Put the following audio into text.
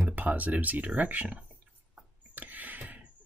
The positive z direction.